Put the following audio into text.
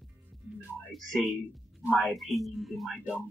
You know, I say my opinions and my dumb